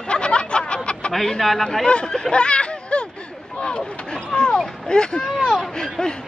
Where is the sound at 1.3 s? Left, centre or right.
Centre.